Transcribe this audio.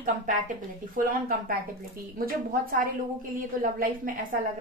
Compatibility, full on compatibility. मुझे बहुत सारे लोगों के लिए तो लव लाइफ में ऐसा लग